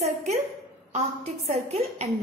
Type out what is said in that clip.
Circle, Arctic Circle and